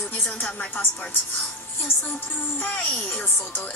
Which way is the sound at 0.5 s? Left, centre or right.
Left.